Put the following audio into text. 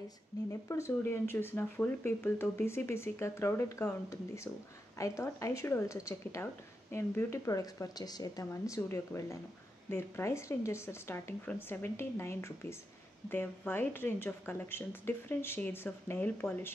నేను ఎప్పుడు జూడియోని చూసినా ఫుల్ పీపుల్తో బిజీ బిజీగా క్రౌడెడ్గా ఉంటుంది. So I thought I should also check it out. నేను beauty products purchase చేద్దామని జూడియోకి వెళ్ళాను. Their price ranges are starting from 79 rupees. Their wide range of collections, different shades of nail polish.